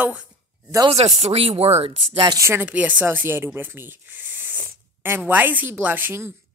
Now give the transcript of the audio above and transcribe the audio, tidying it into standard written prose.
Those are three words that shouldn't be associated with me. And why is he blushing?